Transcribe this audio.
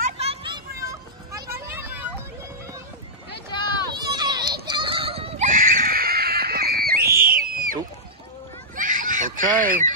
Oop. Okay.